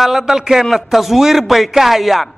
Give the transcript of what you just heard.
Dalkeenna taswiir bay ka hayaan.